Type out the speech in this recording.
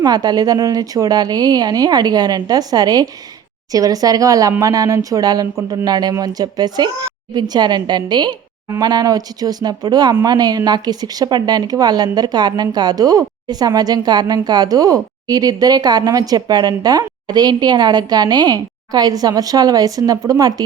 మా తల్లిదండ్రులని చూడాలి అని అడిగారంట. సరే, చివరిసారిగా వాళ్ళ అమ్మ నాన్నని చూడాలనుకుంటున్నాడేమో అని చెప్పేసి పిలిపించారంటండి. అమ్మ నాన్న వచ్చి చూసినప్పుడు, అమ్మ నేను నాకు ఈ శిక్ష పడ్డానికి వాళ్ళందరూ కారణం కాదు, ఈ సమాజం కారణం కాదు, వీరిద్దరే కారణం అని చెప్పాడంట. అదేంటి అని అడగగానే, నాకు 5 సంవత్సరాల వయసున్నప్పుడు మా